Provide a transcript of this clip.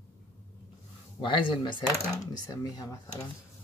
وعايز المسافة نسميها مثلا.